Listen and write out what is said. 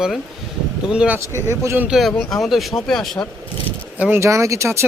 পারেন। তো বন্ধুরা, আজকে এ পর্যন্ত, এবং আমাদের শপে আসার এবং যারা নাকি চাচ্ছেন।